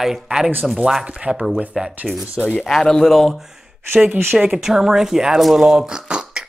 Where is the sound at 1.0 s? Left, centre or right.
Right.